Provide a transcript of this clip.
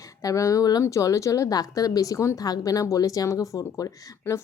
তারপর আমি বললাম চলো চলো, ডাক্তার বেশিক্ষণ থাকবে না বলেছে আমাকে ফোন করে, মানে।